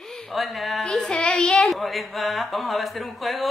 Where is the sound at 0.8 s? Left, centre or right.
Centre.